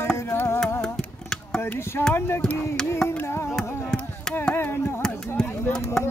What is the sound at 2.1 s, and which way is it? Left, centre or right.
Music, left.